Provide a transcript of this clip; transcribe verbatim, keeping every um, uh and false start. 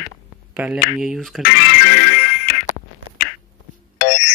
पहले हम ये यूज़ करते हैं।